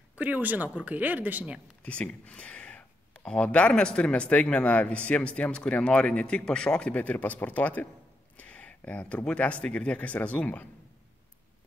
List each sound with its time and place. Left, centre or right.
0.1 s speech: right
1.8 s a man's voice: left
8.4 s a sound: left
9.3 s a man's voice: left